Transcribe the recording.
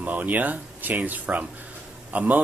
Ammonia changed from ammonia.